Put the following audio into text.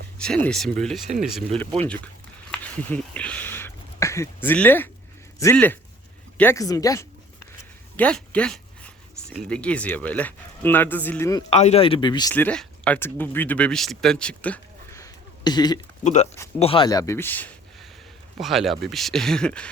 Sen nesin böyle? Sen nesin böyle boncuk? Zilli. Zilli. Gel kızım gel. Gel gel. Zilli de geziyor böyle. Bunlar da Zilli'nin ayrı ayrı bebişleri. Artık bu büyüdü, bebişlikten çıktı. Bu hala bebiş. Bu hala bebiş.